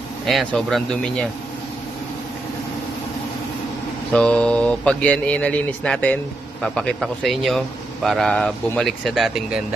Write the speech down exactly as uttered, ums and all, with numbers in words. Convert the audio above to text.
Ayan, sobrang dumi niya. So, pag yan inalinis natin, papakita ko sa inyo para bumalik sa dating ganda.